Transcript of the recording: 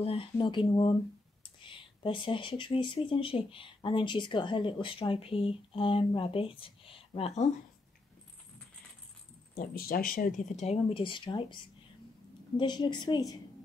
Noggin warm. But she looks really sweet, doesn't she? And then she's got her little stripy rabbit rattle that I showed the other day when we did stripes. And does she look sweet?